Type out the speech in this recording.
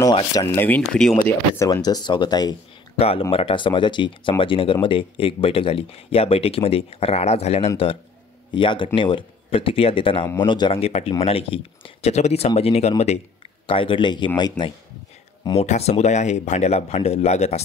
आजच्या नवीन व्हिडिओमध्ये आपल्या सर्वांचं स्वागत आहे. काल मराठा समाजाची संभाजीनगरमध्ये एक बैठक झाली. या बैठकीमध्ये राडा झाल्यानंतर या घटनेवर प्रतिक्रिया देताना मनोज जरांगे पाटील म्हणाले की छत्रपती संभाजीनगरमध्ये काय घडले हे माहीत नाही. मोठा समुदाय आहे, भांड्याला भांडं लागत असतं.